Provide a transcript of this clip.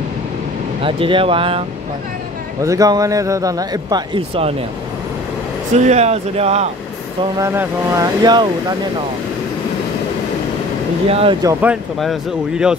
啊，姐姐晚安。我是刚刚列车长的112年4月26号，从南来从南125单电脑，已经29分，左边是5164。